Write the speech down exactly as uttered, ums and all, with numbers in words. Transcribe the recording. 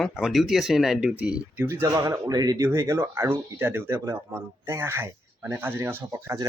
আকৌ ডিউটি আছে, night duty. ডিউটিত যাবৰ কাৰণে ওলাই ৰেডি হৈ গ'লোঁ। আৰু এতিয়া দেউতাই বোলে অকণমান টেঙা খায়, মানে কাজিৰঙা চৰবত। কাজিৰঙা।